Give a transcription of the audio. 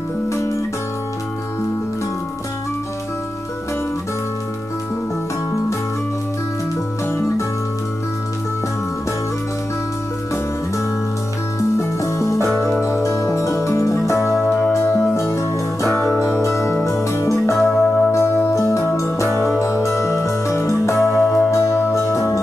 (no speech)